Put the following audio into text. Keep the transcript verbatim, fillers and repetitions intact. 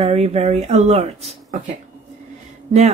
Very, very alert. Okay. Now,